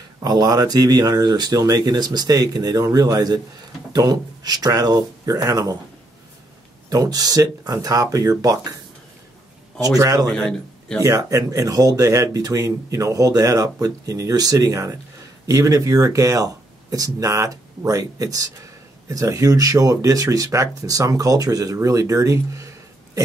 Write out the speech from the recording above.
A lot of TV hunters are still making this mistake and they don't realize it. Don't straddle your animal. Don't sit on top of your buck. Always straddling it. It. Yep. Yeah, and hold the head between, you know, hold the head up with, and you're sitting on it. Even if you're a gal, it's not right. It's a huge show of disrespect. In some cultures, it's really dirty.